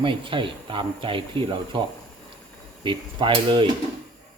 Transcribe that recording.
ไม่ใช่ตามใจที่เราชอบ ปิดไฟเลย